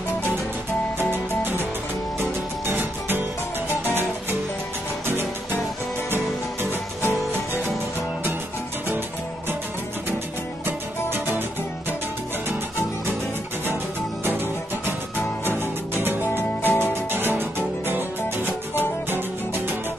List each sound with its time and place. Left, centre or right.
2.1 s music: right
7.0 s music: left
15.4 s music: right